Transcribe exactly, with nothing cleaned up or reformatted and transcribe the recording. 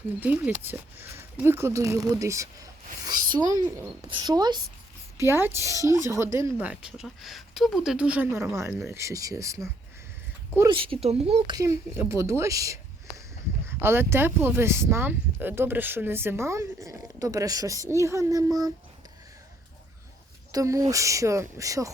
Не дивляться. Викладу його десь в сім, в шість, в п'ять-шість годин вечора. То буде дуже нормально, якщо чесно. Курочки то мокрі, або дощ. Але тепло, весна. Добре, що не зима, добре, що сніга нема. Тому що що.